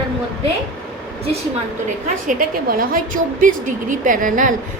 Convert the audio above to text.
মধ্যে যে সীমান্ত রেখা সেটাকে বলা হয় 24 ডিগ্রি প্যারালাল।